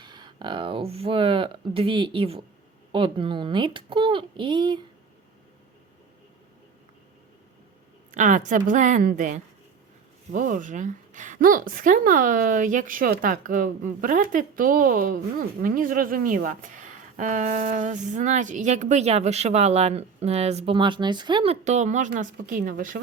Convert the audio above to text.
В дві і в одну нитку і. А, це бленди. Боже. Ну, схема, якщо так брати, то, ну, мені зрозуміла. Якби я вишивала з бумажної схеми, то можна спокійно вишивати.